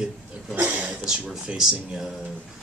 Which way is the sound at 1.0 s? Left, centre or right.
Centre.